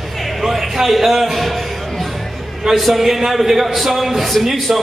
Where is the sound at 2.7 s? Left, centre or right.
Centre.